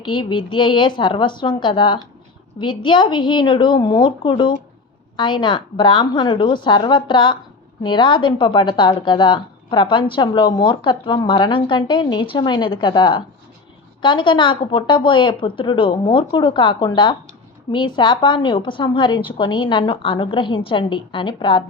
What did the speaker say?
విద్యయే సర్వస్వం కదా. విద్యావిహీనుడు మూర్ఖుడు అయిన బ్రాహ్మణుడు సర్వత్రా నిరాదింపబడతాడు కదా. ప్రపంచంలో మూర్ఖత్వం మరణం కంటే నీచమైనది కదా. కనుక నాకు పుట్టబోయే పుత్రుడు మూర్ఖుడు కాకుండా మీ శాపాన్ని ఉపసంహరించుకొని నన్ను అనుగ్రహించండి అని ప్రార్థించాడు.